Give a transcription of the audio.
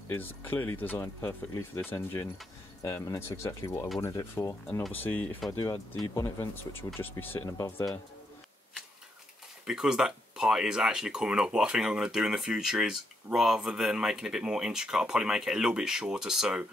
Is clearly designed perfectly for this engine, and it's exactly what I wanted it for. And obviously if I do add the bonnet vents, which will just be sitting above there, because that part is actually coming up, what I think I'm going to do in the future is, rather than making it a bit more intricate, I'll probably make it a little bit shorter so